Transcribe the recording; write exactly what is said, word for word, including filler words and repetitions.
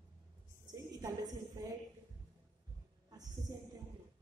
¿Sí? Y tal vez sin fe. Así se siente uno.